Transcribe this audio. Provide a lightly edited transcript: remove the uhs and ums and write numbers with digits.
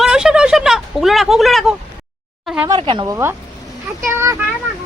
ওসব না, ওসব না, ওগুলো রাখো, ওগুলো রাখো। হ্যামার কেন বাবা?